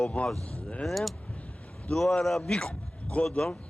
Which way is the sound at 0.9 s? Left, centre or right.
Centre.